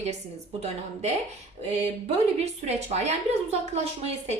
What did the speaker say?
Bu dönemde. Böyle bir süreç var. Yani biraz uzaklaşmayı seç.